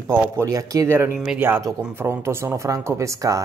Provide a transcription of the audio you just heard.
Popoli. A chiedere un immediato confronto sono Franco Pescara.